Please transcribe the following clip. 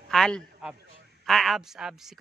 Al. Abs. Ah, Abs, Abs. Si